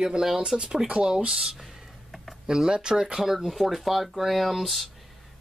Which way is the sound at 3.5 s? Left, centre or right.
Centre.